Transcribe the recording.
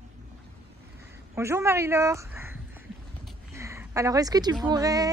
Bonjour Marie-Laure. Alors, est-ce que tu pourrais